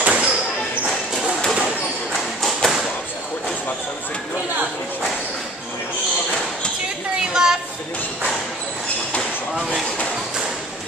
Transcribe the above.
2-3 left.